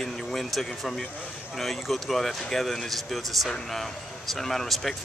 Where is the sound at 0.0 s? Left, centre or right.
Centre.